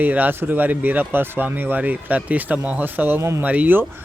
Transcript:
రాసూరి వారి బీరప్ప స్వామి వారి ప్రతిష్ట మహోత్సవము మరియు.